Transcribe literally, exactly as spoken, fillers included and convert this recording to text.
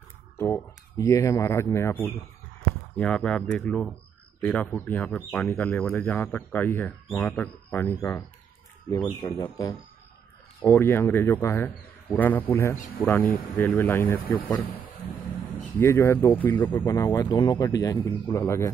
तो ये है महाराज नया पुल। यहाँ पे आप देख लो तेरह फुट यहाँ पे पानी का लेवल है, जहाँ तक काई है वहाँ तक पानी का लेवल चढ़ जाता है। और ये अंग्रेज़ों का है, पुराना पुल है, पुरानी रेलवे लाइन है इसके ऊपर। ये जो है दो पिलरों पे बना हुआ है, दोनों का डिज़ाइन बिल्कुल अलग है।